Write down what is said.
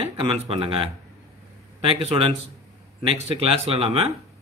Comments பண்ணுங்கள். Thank you students. Next கிளாஸில் நாம்.